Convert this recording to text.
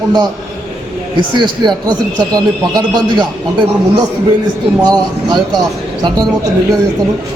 కాకుండా SC ST atrocity చట్టాన్ని పకడ్బందీగా, అంటే ఇప్పుడు ముందస్తు బెయిల్ ఇస్తూ మా ఆ యొక్క చట్టాన్ని మొత్తం నిర్ణయం చేస్తారు.